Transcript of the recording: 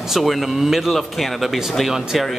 So we're in the middle of Canada, basically Ontario.